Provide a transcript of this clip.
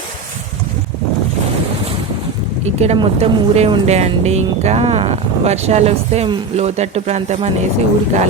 ఇక్కడ మొత్తం ఊరే ఉండే అండి. ఇంకా వర్షాలు వస్తే లోతట్టు ప్రాంతం అనేసి ఊరి ఖాళీ.